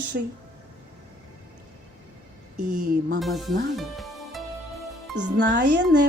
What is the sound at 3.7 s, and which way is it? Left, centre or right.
Music, centre.